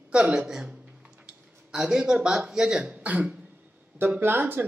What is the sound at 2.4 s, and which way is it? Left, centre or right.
Speech, centre.